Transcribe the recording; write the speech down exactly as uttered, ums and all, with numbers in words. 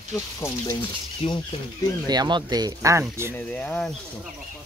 Con veintiún centímetros. Digamos de ancho. Tiene de ancho.